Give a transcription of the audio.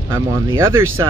I'm on the other side.